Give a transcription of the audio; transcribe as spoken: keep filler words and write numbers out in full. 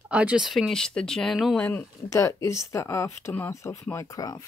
I just finished the journal and that is the aftermath of my craft.